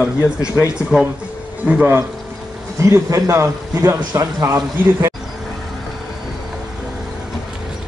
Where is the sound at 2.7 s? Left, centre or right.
Right.